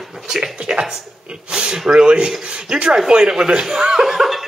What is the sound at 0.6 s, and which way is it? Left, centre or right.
Speech, right.